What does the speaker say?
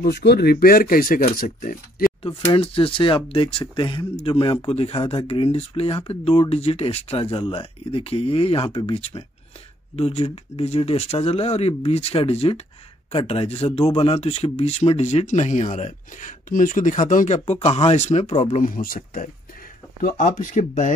उसको रिपेयर कैसे कर सकते हैं। तो फ्रेंड्स, जैसे आप देख सकते हैं जो मैं आपको दिखाया था ग्रीन डिस्प्ले, यहाँ पे दो डिजिट एक्स्ट्रा जल रहा है। ये देखिए, ये यहाँ पे बीच में दो डिजिट एक्स्ट्रा जल रहा है और ये बीच का डिजिट कट रहा है। जैसे दो बना तो इसके बीच में डिजिट नहीं आ रहा है। तो मैं इसको दिखाता हूँ कि आपको कहाँ इसमें प्रॉब्लम हो सकता है। तो आप इसके बैक